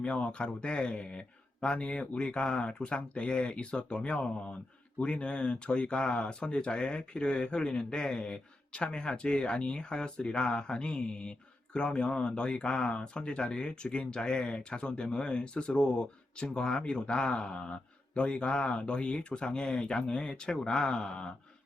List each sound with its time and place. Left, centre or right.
0.0 s speech: left